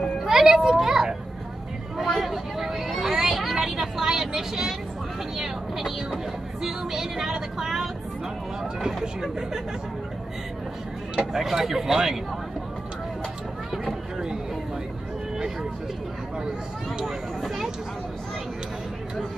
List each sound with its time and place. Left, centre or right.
0.2 s a child's voice: centre
5.4 s vehicle: centre
11.1 s vehicle: centre
17.0 s speech: centre